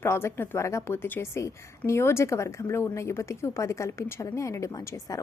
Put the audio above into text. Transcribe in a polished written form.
ప్రాజెక్టును త్వరగా పూర్తి చేసి నియోజకవర్గంలో ఉన్న యువతికి ఉపాధి కల్పించాలని ఆయన డిమాండ్ చేశారు.